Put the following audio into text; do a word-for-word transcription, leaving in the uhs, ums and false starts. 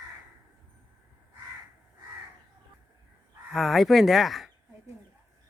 ఆ, అయిపోయిందా? అయిపోయింది.